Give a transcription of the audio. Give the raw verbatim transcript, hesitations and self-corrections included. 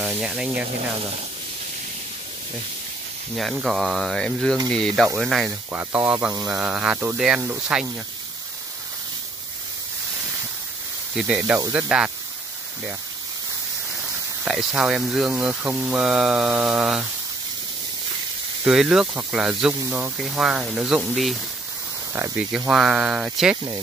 Nhãn anh em thế nào rồi? Đây. Nhãn của em Dương thì đậu thế này rồi, quả to bằng hạt đỗ đen, đỗ xanh rồi. Tỷ lệ đậu rất đạt, đẹp. Tại sao em Dương không uh, tưới nước hoặc là rung nó, cái hoa này nó rụng đi? Tại vì cái hoa chết này.